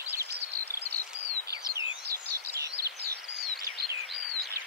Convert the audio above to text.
(no speech)